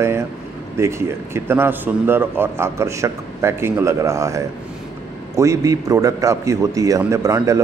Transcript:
रहे हैं। देखिए कितना सुंदर और आकर्षक पैकिंग लग रहा है। कोई भी प्रोडक्ट आपकी होती है, हमने ब्रांड।